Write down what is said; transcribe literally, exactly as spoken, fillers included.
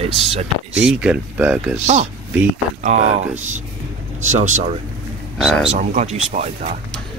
It's, uh, it's vegan burgers. Oh. Vegan oh. burgers. So sorry. So um, sorry. I'm glad you spotted that.